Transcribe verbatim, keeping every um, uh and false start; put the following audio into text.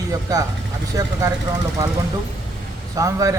ఈ యొక్క అభిషేక కార్యక్రమంలో పాల్గొంటూ స్వామివారి.